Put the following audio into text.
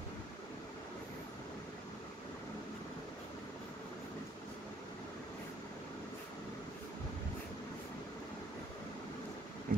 (no speech)